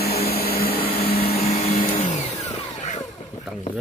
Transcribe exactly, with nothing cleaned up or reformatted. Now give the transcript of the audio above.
Tăng.